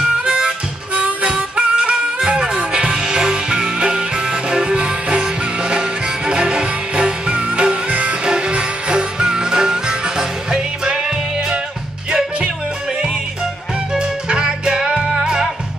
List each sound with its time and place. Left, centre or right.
0.2 s harmonica: right
1.0 s music: centre
7.9 s music: right
8.3 s music: right
13.9 s music: right